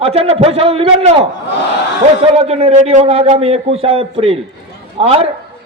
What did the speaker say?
আছেন না? ফয়সালা নেবেন না? ফয়সালার জন্য রেডি হন আগামী 21শে এপ্রিল। আর।